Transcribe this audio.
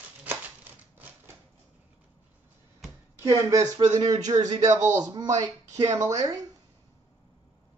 Canvas for the New Jersey Devils, Mike Cammalleri.